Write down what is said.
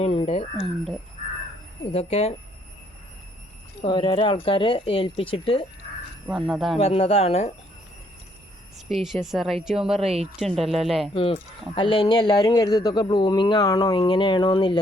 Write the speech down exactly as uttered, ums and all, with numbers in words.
ഉണ്ട്. ഉണ്ട്. ഇതൊക്കെ ഓരോരോ ആൾക്കാർ ഏൽപ്പിച്ചിട്ട് വന്നതാണ്. വന്നതാണ്. സ്പീഷ്യസ് വെറൈറ്റി ആകുമ്പോൾ റേറ്റ് ഉണ്ടല്ലോ അല്ലേ? ഉം. അല്ല, ഇനി എല്ലാവരും കരുതും ഇതൊക്കെ ബ്ലൂമിങ് ആണോ ഇങ്ങനെയാണോ എന്നില്ല.